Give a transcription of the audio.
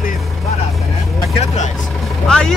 Barata, né? Aqui atrás. Aí